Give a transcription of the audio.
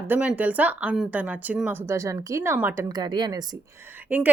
అర్థమేంటి తెలుసా? అంత నచ్చింది మా సుదర్శన్కి నా మటన్ కర్రీ అనేసి. ఇంకా.